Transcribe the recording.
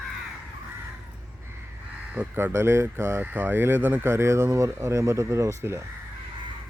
ഇപ്പോൾ കടൽ കായലേതാണ് കരയേതാന്ന് അറിയാൻ പറ്റാത്തൊരവസ്ഥയിലാണ്.